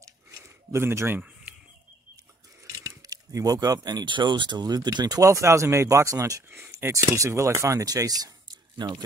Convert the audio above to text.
Living the dream. He woke up and he chose to live the dream. 12,000 made BoxLunch exclusive. Will I find the chase? No.